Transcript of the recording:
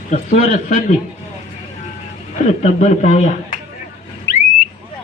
तर सुवर्ण संधी. तर तब्बल पाहूया.